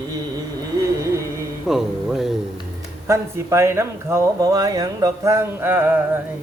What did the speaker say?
โอ้ย คันสิไปนำเขาบ่ว่าหยังดอกทางอ้าย